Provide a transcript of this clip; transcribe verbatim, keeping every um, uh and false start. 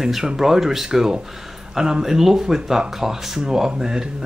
Things for embroidery school, and I'm in love with that class and what I've made in there.